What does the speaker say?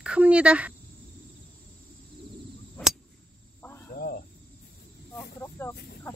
큽니다. 그럭저럭.